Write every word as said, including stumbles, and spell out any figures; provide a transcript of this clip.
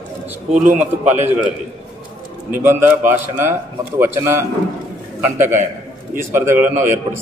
School ಮತ್ತು ಕಾಲೇಜುಗಳಲ್ಲಿ ನಿಬಂಧ, ಭಾಷಣ ಮತ್ತು ವಚನ ಕಂಠಗಾಯನ ಈ ಸ್ಪರ್ಧೆಗಳನ್ನು ನಾವು ಏರ್ಪಡಿಸ್ತೀವಿ.